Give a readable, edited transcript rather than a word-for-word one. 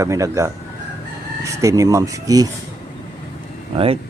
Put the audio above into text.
Kami nag-stay ni Mamski. Right?